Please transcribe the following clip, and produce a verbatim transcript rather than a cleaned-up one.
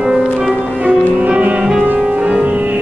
(no speech)